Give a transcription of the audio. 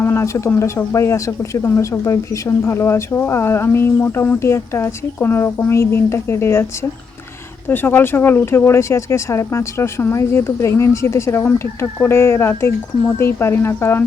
কেমন আছো তোমরা সবাই? আশা করছি তোমরা সবাই ভীষণ ভালো আছো। আর আমি মোটামুটি একটা আছি, কোনো রকমেই দিনটা কেটে যাচ্ছে। তো সকাল সকাল উঠে পড়েছি আজকে 5:30টার সময়। যেহেতু প্রেগনেন্সিতে সেরকম ঠিকঠাক করে রাতে ঘুমোতেই পারি না, কারণ